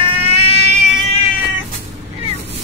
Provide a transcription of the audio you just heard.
(no speech)